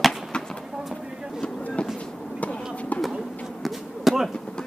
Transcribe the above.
볼.